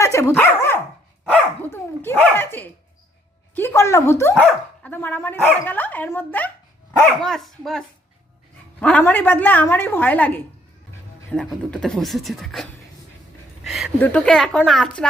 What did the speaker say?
আছে ভূতু? ভূতু কি বলেছে? কি করলো ভূতু? এত মারামারি হয়ে গেল এর মধ্যে। বস বস, মারামারি বাদলে আমারই ভয় লাগে। দেখো দুটোতে বসেছে, দেখো দুটোকে এখন আঁচড়া।